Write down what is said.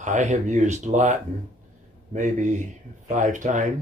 I have used Latin maybe 5 times.